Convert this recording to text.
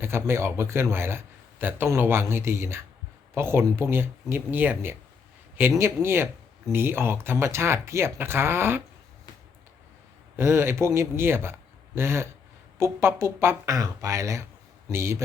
นะครับ ไม่ออกมาเคลื่อนไหวแล้วแต่ต้องระวังให้ดีนะเพราะคนพวกนี้เงียบๆเนี่ย เห็นเงียบๆหนีออกธรรมชาติเพียบนะครับ ไอ้พวกเงียบๆอ่ะนะฮะปุ๊บปั๊บปุ๊บปั๊บอ้าวไปแล้วหนีไป